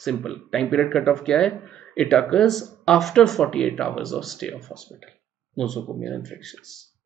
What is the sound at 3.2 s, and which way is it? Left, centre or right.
Speech, centre.